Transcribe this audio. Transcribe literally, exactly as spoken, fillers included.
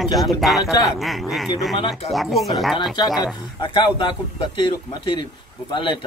Kana chak kendo mana kuong'ra kana chak akaw dhako batero kuma tere Valentine.